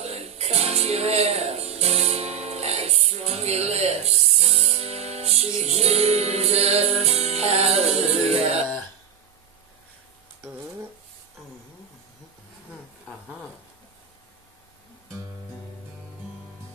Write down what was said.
And cut your hair, and from your lips she dreams a hallelujah. Uh-huh.